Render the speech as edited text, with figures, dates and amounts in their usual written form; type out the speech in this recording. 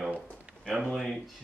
Emily,